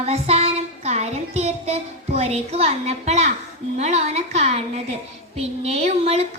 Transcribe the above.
അവസാനം കാര്യം തീർത്ത് പോരേക്ക് വന്നപ്പോഴാ ഉമ്മളോനെ കാണുന്നത്. പിന്നെയും ഉമ്മള്.